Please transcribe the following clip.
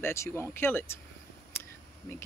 That you won't kill it. Let me